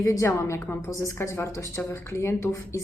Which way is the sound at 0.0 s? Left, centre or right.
Left.